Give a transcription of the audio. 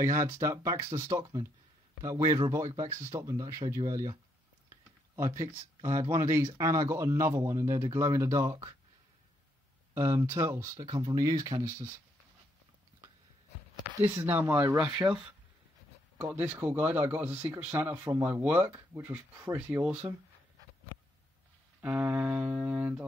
I had that Baxter Stockman, that weird robotic Baxter Stockman that I showed you earlier. I had one of these and I got another one, and they're the glow-in-the-dark turtles that come from the used canisters. This is now my RAF shelf. Got this cool guy that I got as a Secret Santa from my work, which was pretty awesome. And